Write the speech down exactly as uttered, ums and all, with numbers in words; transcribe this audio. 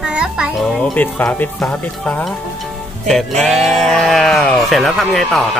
โอ้ปิดฝาปิดฝาปิดฝา เสร็จแล้ว เสร็จแล้วทำไงต่อครับ?